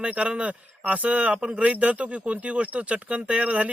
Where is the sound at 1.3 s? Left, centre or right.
Right.